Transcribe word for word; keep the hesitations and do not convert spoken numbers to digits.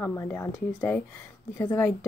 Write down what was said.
On Monday, on Tuesday, because if I